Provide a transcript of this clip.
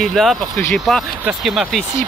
Là, parce que j'ai pas, parce qu'elle m'a fait ci.